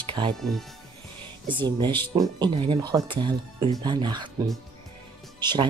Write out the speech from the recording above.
Sie möchten in einem Hotel übernachten. Schreiben.